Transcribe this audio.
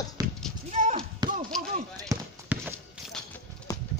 Go, go, go!